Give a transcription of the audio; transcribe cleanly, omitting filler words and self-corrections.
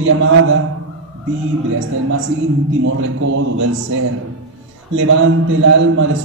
Llamada vibre hasta el más íntimo recodo del ser, levante el alma de su